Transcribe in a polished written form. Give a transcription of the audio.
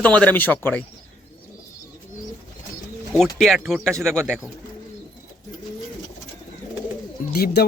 তোমাদের আমি শখ করাই। ওটটি আর ঠোঁটটা শুধু একবার দেখো। দীপদা।